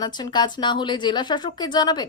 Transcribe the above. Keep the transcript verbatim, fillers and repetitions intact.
জানাচ্ছেন, কাজ না হলে জেলা শাসককে জানাবেন।